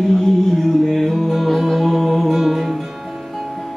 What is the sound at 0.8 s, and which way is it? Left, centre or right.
Music, centre.